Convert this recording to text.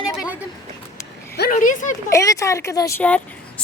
Ebeledim. Ben oraya saydım. Evet arkadaşlar.